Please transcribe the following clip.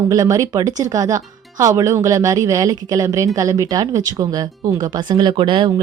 உங்களை மாதிரி படிச்சிருக்காதான். அவளும் உங்களை மாதிரி வேலைக்கு கிளம்புறேன்னு கிளம்பிட்டான்னு வச்சுக்கோங்க. உங்க பசங்களை கூட.